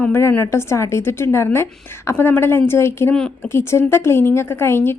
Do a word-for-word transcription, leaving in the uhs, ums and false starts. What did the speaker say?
ആകുമ്പോഴാണ് കേട്ടോ സ്റ്റാർട്ട് ചെയ്തിട്ടുണ്ടായിരുന്നത്. അപ്പോൾ നമ്മുടെ ലഞ്ച് കഴിക്കലും കിച്ചണിലത്തെ ക്ലീനിങ് ഒക്കെ കഴിഞ്ഞിട്ട്.